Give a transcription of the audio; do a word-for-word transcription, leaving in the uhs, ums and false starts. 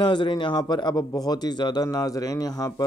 नाजरीन यहाँ पर अब बहुत ही ज़्यादा नाजरीन यहाँ पर।